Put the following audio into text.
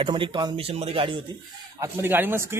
Automatic ट्रान्समिशनमध्ये गाडी होती. आतमध्ये गाडीमध्ये स्क्रीन.